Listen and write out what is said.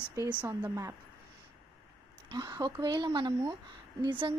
Space on the map. ఒకవేళ మనము నిజంగా.